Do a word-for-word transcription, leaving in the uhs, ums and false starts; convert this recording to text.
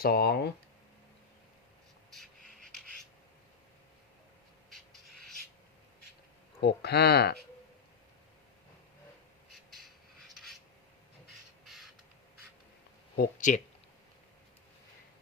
สอง หกห้า หกเจ็ด